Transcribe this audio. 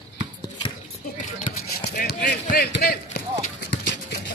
Trail.